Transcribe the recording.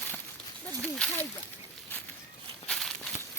બધું ખાઈ ગયા.